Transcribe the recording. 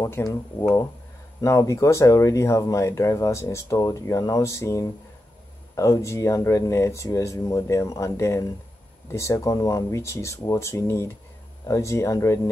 Working well. Now, because I already have my drivers installed, you are now seeing LG AndroidNet USB modem, and then the second one, which is what we need, LG Android.